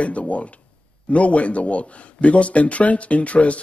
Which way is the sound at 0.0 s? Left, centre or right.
Left.